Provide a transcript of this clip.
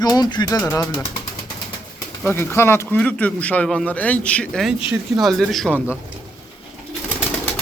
Yoğun tüydeler abiler. Bakın kanat kuyruk dökmüş hayvanlar. En çirkin halleri şu anda.